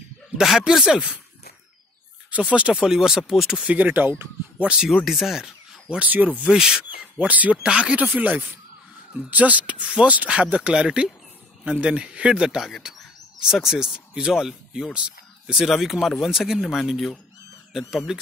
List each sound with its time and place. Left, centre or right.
0.4 s speech: centre
2.3 s speech: right; by 3.6 s centre
3.6 s speech: right
4.6 s speech: centre
5.0 s speech: centre
5.9 s speech: right
6.4 s speech: centre
12.4 s speech: centre